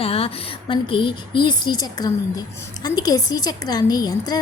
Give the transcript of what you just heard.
మనకి ఈ శ్రీచక్రం ఉంది. అందుకే శ్రీచక్రాన్ని యంత్ర.